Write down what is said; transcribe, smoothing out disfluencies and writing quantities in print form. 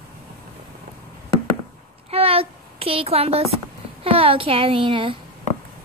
Hello, Kitty Columbus. Hello, Catalina.